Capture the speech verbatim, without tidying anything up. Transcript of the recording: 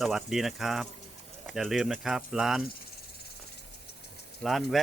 สวัสดีนะครับ อย่าลืมนะครับ ร้าน ร้านแวะ